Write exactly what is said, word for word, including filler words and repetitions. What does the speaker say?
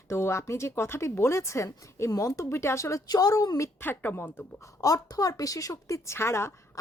তো আপনি যে কথাটি বলেছেন, এই মন্তব্যটি আসলে চরম মিথ্যা একটা মন্তব্য। অর্থ আর পেশি শক্তি ছাড়া।